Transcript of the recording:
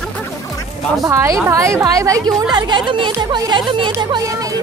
ओ भाई भाई भाई भाई क्यों डर गए तुम? ये देखो, ये तुम ये देखो, ये मेरी।